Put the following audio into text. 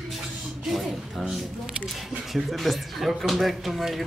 Welcome back to my